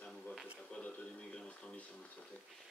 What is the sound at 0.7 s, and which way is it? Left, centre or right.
Speech, centre.